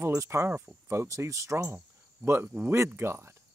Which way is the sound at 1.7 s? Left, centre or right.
Right.